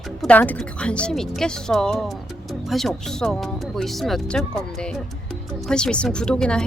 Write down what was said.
뭐 나한테 그렇게 관심이 있겠어? 관심 없어. 뭐 있으면 어쩔 건데. 관심 있으면 구독이나 해.